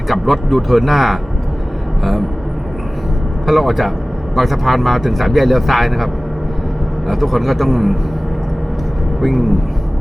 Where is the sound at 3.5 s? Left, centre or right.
Centre.